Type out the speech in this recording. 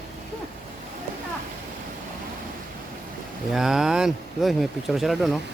Yan. Uy, may picture sila doon, no?